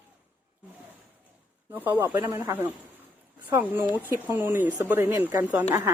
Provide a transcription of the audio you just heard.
หนูขอบอกไปนะนะคะพี่น้อง ช่องหนูคลิปของหนูนี่สบได้เน้นการสอนอาหาร